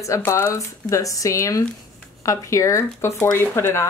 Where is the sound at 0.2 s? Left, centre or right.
Left.